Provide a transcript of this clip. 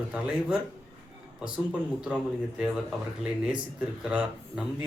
தலைவர் பசும்பொன் முத்துராமலிங்க தேவர் அவர்களை நேசித்திருக்கிறார், நம்பி.